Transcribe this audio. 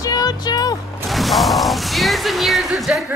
Jojo. Oh, years and years of decorating.